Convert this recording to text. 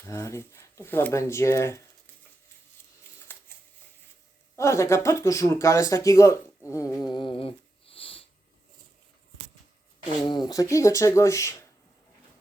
To chyba będzie. O, taka podkoszulka, ale z takiego czegoś.